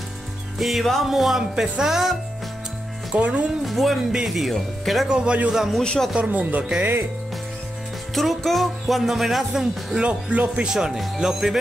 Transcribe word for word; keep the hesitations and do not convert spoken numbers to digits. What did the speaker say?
Y vamos a empezar con un buen vídeo. Creo que os va a ayudar mucho a todo el mundo, que es truco cuando me nacen los, los pichones. Los primeros.